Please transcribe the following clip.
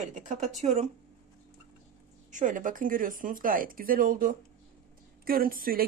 Böyle de kapatıyorum. Şöyle bakın, görüyorsunuz, gayet güzel oldu. Görüntüsüyle.